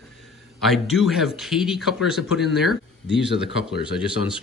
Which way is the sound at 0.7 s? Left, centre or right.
Centre.